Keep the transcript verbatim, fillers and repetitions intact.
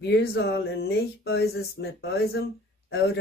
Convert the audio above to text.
Wir sollen nicht Böses mit Bösem. Oder.